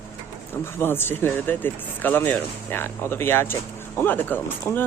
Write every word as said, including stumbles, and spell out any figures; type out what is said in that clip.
Ama bazı şeylere de tepkisiz kalamıyorum. Yani o da bir gerçek. Onlar da kalamaz. Onların